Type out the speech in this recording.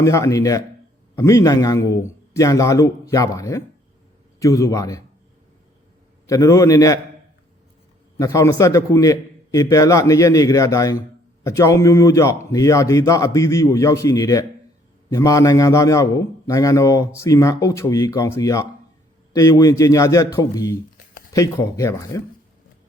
များအနေနဲ့အမိနိုင်ငံကိုပြန်လာလို့ရပါတယ်ကြိုဆိုပါတယ်ကျွန်တော်တို့အနေနဲ့2021ခုနှစ်ဧပြီလ2ရက်နေ့ကတည်းကအတိုင်းအကြောင်းမျိုးမျိုးကြောင့်နေရာဒေသအသီးသီးကိုရောက်ရှိနေတဲ့မြန်မာနိုင်ငံသားများကိုနိုင်ငံတော်စီမံအုပ်ချုပ်ရေးကောင်စီကတရားဝင်ကြေညာချက်ထုတ်ပြီးဖိတ်ခေါ်ခဲ့ပါတယ်။